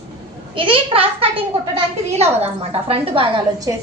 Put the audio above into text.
ఇది cross cutting కుట్టడానికి వీలవ్వదు అనమాట. Front భాగాలు వచ్చేసి.